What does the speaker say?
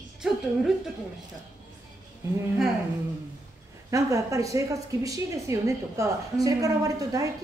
ちょっとうるっときました。はい。なんかやっぱり生活厳しいですよねとか、それから割と大企